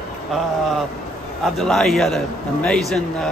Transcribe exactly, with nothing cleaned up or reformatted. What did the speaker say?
Uh, Abdullahi had an amazing. Uh,